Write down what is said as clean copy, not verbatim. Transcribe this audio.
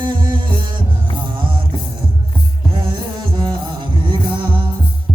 ለሕዝበ አፍሪካ።